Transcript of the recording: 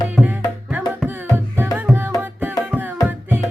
நமக்கு உத்தவங்க மத்தவங்க மத்தியில.